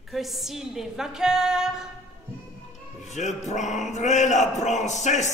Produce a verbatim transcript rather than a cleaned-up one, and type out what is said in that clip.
Que s'il est vainqueur, Je prendrai la princesse.